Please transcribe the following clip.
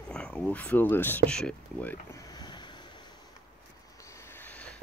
We'll fill this shit. Wait.